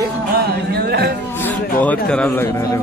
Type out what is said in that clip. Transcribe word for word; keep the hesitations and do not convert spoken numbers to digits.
बहुत खराब लग रहा है।